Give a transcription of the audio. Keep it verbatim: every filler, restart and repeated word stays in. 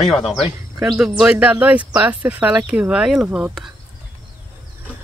Vem, Vadão, vem. Quando o boi dá dois passos, você fala que vai, ele volta.